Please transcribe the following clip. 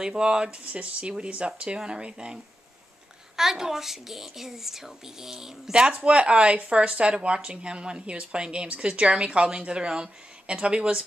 Vlog to see what he's up to and everything. I like to watch the game, his Toby games. That's what I first started watching him when he was playing games, because Jeremy called me into the room, and Toby was